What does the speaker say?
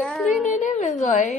Clean it is.